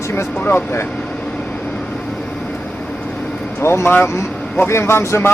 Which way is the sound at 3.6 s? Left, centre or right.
Left.